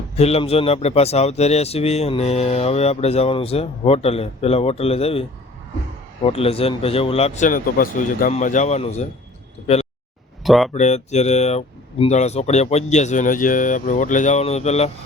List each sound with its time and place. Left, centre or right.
0.2 s speech: left
6.2 s speech: left
10.4 s speech: centre
10.8 s speech: left